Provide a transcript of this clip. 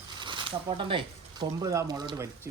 സപ്പോട്ടന്റെ കൊമ്പ് ഇതാ മുകളോട്ട് വലിച്ച്.